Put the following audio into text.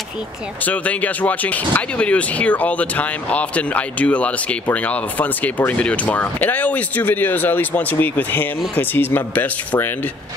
Love you too. So thank you guys for watching. I do videos here all the time. Often I do a lot of skateboarding. I'll have a fun skateboarding video tomorrow. And I always do videos at least once a week with him because he's my best friend.